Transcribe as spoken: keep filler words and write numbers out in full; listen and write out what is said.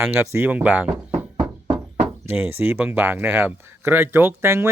งๆครับสีบางๆ นี่สีบางๆนะครับ กระจกแต่งไว้